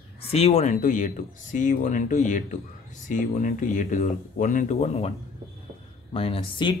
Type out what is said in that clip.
C1 into A2, C1 into A2, C1 into A2 இருக்கு. 1 into 1 1 minus C.